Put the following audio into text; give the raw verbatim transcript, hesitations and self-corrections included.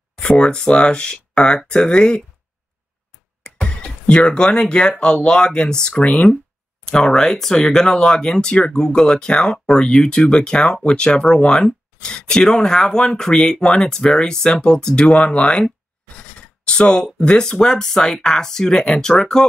forward slash activate. You're gonna get a login screen. All right, so you're gonna log into your Google account or YouTube account, whichever one. If you don't have one, create one. It's very simple to do online. So this website asks you to enter a code.